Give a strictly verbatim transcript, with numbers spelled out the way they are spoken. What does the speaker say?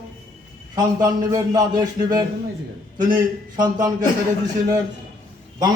সন্তান নেবেন না দেশ নেবেন, তিনি সন্তানকে ছেড়ে দিয়েছিলেন।